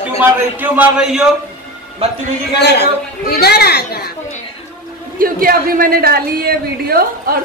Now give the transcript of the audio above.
क्यों मार रही हो? बदतमीजी कर रही हो? इधर आ जा। क्योंकि अभी मैंने डाली है वीडियो और।